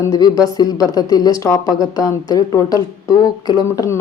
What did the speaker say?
ಬಂದ್ವಿ. ಬಸ್ ಇಲ್ಲಿ ಬರ್ತೈತಿ, ಇಲ್ಲೇ ಸ್ಟಾಪ್ ಆಗತ್ತಾ ಅಂತೇಳಿ. Total 2 kilometre.